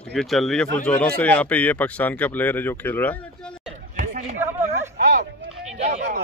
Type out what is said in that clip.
Cricket चल रही है फुल जोरों से। यहाँ पे ये पाकिस्तान का प्लेयर है जो खेल रहा है।